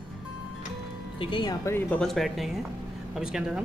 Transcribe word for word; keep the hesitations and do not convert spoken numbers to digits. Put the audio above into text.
देखिए यहाँ पर ये बबल्स बैठ गए हैं। अब इसके अंदर हम।